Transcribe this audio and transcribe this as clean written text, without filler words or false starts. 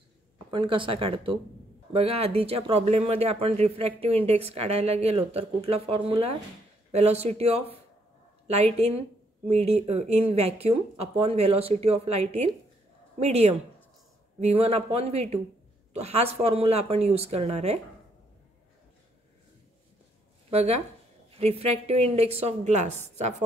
आपण कसा काढतो? बघा, आधीच्या प्रॉब्लेममध्ये आपण रिफ्रॅक्टिव्ह इंडेक्स काढायला गेलो तर कुठला formula? Velocity of light in vacuum upon velocity of light in medium, V1 upon V2. तो हाच फॉर्म्युला आपण यूज करणार आहे. बघा, refractive index of ग्लासचा.